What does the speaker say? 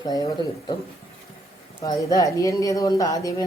Flavour കിട്ടും. അപ്പോൾ ഇത് അലിയേണ്ടത് കൊണ്ട് ആദ്യമേ.